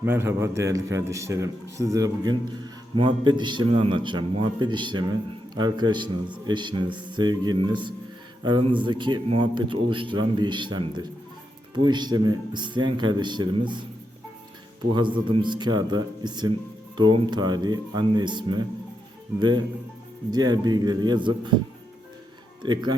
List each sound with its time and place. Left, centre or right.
0.0 s a man's voice: centre
14.9 s a man's voice: right
22.6 s speech: centre